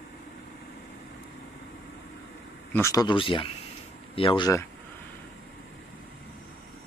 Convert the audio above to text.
Ну что, друзья, я уже